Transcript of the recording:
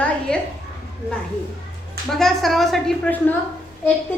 येत नाही. बघा, सरावासाठी प्रश्न 1 ते.